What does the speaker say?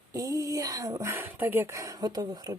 І так як готових робіт.